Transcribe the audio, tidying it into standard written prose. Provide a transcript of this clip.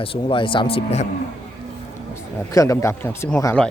สูง130นะครับ เครื่องดำๆนะครับ16 500